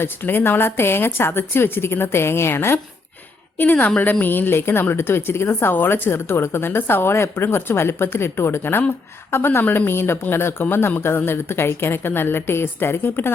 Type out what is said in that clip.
വെച്ചിട്ടുണ്ടെങ്കിൽ നമ്മൾ ആ തേങ്ങ ചതച്ച് വെച്ചിരിക്കുന്ന തേങ്ങയാണ്. ഇനി നമ്മളുടെ മീനിലേക്ക് നമ്മളെടുത്ത് വെച്ചിരിക്കുന്ന സവോള ചേർത്ത് കൊടുക്കുന്നുണ്ട്. സവോള എപ്പോഴും കുറച്ച് വലിപ്പത്തിലിട്ട് കൊടുക്കണം. അപ്പം നമ്മളുടെ മീനിന്റെ ഒപ്പം ഇങ്ങനെ വെക്കുമ്പോൾ നമുക്കതൊന്ന് എടുത്ത് കഴിക്കാനൊക്കെ നല്ല ടേസ്റ്റായിരിക്കും. പിന്നെ.